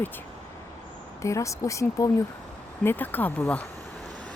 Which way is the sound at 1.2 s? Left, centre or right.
Left.